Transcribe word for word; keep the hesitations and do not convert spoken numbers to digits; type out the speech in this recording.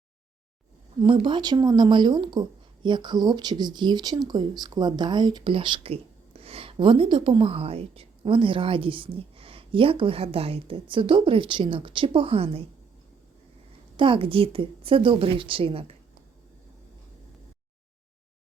Ми бачимо на малюнку, як хлопчик з дівчинкою складають пляшки. Вони допомагають, вони радісні. Як ви гадаєте, це добрий вчинок чи поганий? Так, діти, це добрий вчинок.